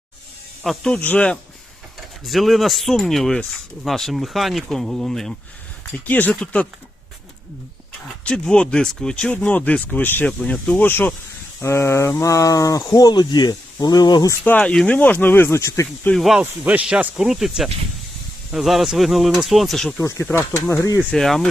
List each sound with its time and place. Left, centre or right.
0.8 s speech: centre
1.0 s speech: left
2.2 s speech: centre
5.9 s speech: left
8.2 s speech: centre; by 10.2 s left
10.2 s speech: centre
10.8 s speech: left
11.6 s speech: left
14.6 s speech: centre; by 15.9 s left
16.1 s speech: centre
16.4 s speech: right
17.2 s speech: centre
20.3 s speech: left
21.2 s speech: centre